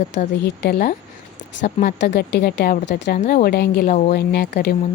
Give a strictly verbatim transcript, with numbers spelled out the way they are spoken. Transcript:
ಅದು ಹಿಟ್ಟೆಲ್ಲ ಸ್ವಲ್ಪ ಮತ್ತೆ ಗಟ್ಟಿ ಗಟ್ಟಿ ಆಗ್ಬಿಡ್ತೈತೆ ರೀ. ಅಂದ್ರೆ ಒಡೆಯಂಗಿಲ್ಲ ಅವು ಎಣ್ಣೆ ಕರಿ ಮುಂದೆ.